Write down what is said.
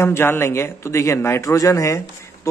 हम जान लेंगे। तो देखिए नाइट्रोजन है।